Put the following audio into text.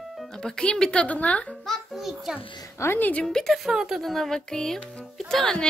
Bakayım bir tadına. Bakmayacağım. Anneciğim, bir defa tadına bakayım. Bir tane.